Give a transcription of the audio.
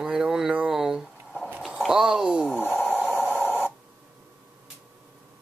I don't know. Oh!